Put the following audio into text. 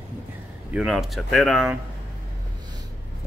Y una horchatera.